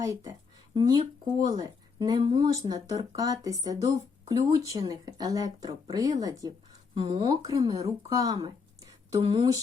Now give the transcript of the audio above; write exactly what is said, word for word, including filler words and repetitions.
Ніколи не можна торкатися до включених електроприладів мокрими руками, тому